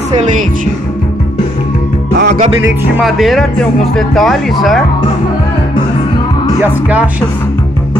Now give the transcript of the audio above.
Excelente. A gabinete de madeira tem alguns detalhes, né? E as caixas.